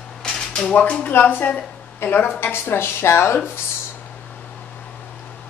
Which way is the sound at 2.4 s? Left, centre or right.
Left.